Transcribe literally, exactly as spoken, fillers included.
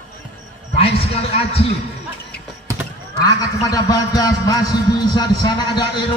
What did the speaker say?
Baik sekali Aji. Angkat kepada Bagas, masih bisa di sana ada Irwan.